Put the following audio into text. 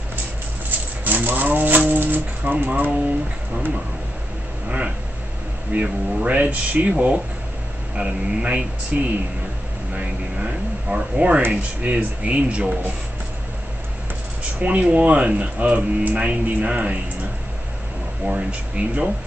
Come on, come on, come on. All right. We have Red She-Hulk out of 1999. Our orange is Angel. 21 of 99. Our orange Angel.